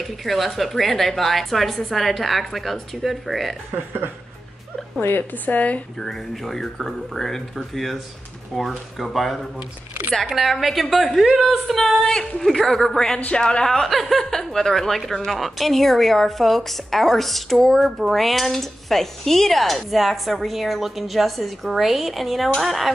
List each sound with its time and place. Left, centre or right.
0.0 s cutlery: centre
5.3 s speech: left
5.9 s speech: centre
8.5 s cutlery: centre
12.0 s speech: centre
13.8 s speech: centre
15.2 s cutlery: centre